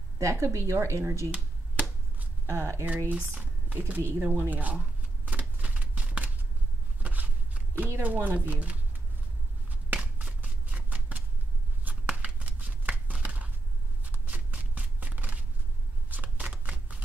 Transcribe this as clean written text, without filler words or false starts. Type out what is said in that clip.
That could be your energy, Aries. It could be either one of y'all. Either one of you.